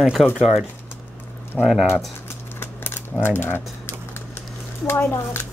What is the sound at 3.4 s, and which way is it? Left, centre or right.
Typing, left.